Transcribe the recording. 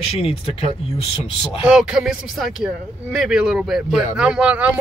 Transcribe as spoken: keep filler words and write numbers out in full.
She needs to cut you some slack. Oh, cut me some slack, yeah, maybe a little bit, but Yeah, I'm on. I'm.